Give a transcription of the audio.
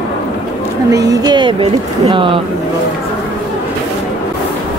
근데 이게 메리트. 어.